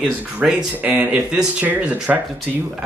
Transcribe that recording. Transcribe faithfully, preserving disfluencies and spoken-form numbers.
Is great, and if this chair is attractive to you,